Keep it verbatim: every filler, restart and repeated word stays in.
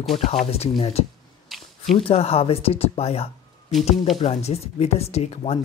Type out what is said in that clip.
Harvesting net. Fruits are harvested by beating the branches with a stick one.